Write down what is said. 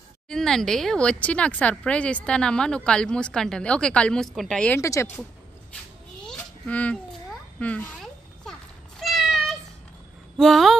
వచ్చిందండి, వచ్చి నాకు సర్ప్రైజ్ ఇస్తానమ్మా, నువ్వు కళ్ళు మూసుకుంటుంది. ఓకే కళ్ళు మూసుకుంటా, ఏంటో చెప్పు. వావ్.